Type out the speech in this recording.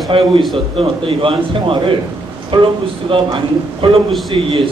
살고 있었던 어떤 이러한 생활을 콜럼부스에 의해서.